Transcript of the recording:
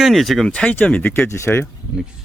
확연히 지금 차이점이 느껴지셔요?